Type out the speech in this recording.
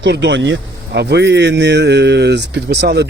Кордонні, а ви не підписали.